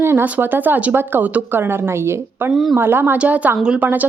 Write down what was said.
ना स्वतःचं अजिबात कौतुक करणार नाहीये, पण मला माझ्या चांगुलपणाच्या.